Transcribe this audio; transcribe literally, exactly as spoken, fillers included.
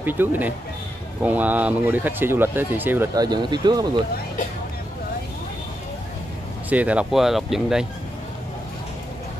Phía trước này nè. Còn à, mọi người đi khách xe du lịch thì xe du lịch ở dựng phía trước đó mọi người. Xe tại Lộc Lộc dựng đây.